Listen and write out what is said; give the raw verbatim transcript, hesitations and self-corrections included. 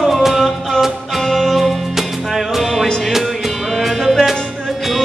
Oh, oh, oh. I always knew you were the best, the